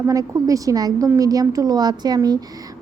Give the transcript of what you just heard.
মানে খুব বেশি না, একদম medium to low আছে আমি।